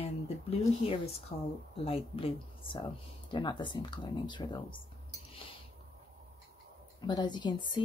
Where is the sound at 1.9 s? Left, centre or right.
Left.